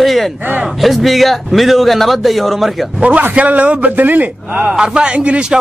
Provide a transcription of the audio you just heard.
Bixiyeen Xisbiga Midowga Nabadda iyo Horumarka. War wax kale lama bedeline, xarfaha Ingiliishka.